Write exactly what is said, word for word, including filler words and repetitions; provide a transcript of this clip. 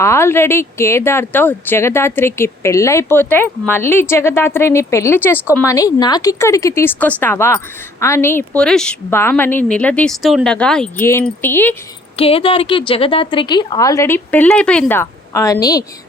Already కేదార్తో జగదాత్రికి పెళ్ళైపోతే మళ్ళీ జగదాత్రిని పెళ్లి చేసుకోమని నాకిక్కడికి తీసుకొస్తావా అని పురుష్ బామని నిలదీస్తూ ఉండగా, ఏంటి కేదార్కి జగదాత్రికి ఆల్రెడీ పెళ్ళైపోయిందా అని.